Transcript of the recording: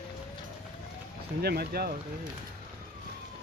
संजय मत जाओ।